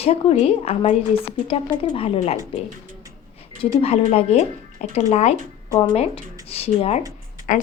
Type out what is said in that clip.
আশা করি আমার এই রেসিপিটা আপনাদের ভালো লাগবে। যদি ভালো লাগে একটা like, comment, share and.